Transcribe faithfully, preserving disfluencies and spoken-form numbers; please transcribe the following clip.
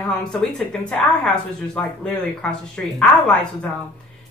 Home, so we took them to our house, which was like literally across the street. Mm-hmm. Our lights was on.